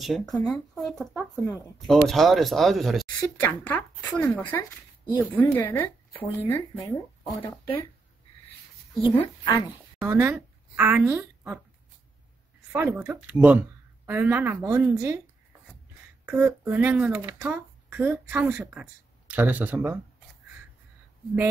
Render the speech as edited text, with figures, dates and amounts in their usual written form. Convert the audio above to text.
그는 소리쳤다 그녀에게. 어, 잘했어. 아주 잘했어. 쉽지 않다. 푸는 것은 이 문제를 보이는 매우 어렵게 2분 안에. 너는 아니, far이 뭐죠? 먼. 얼마나 먼지 그 은행으로부터 그 사무실까지. 잘했어. 3번.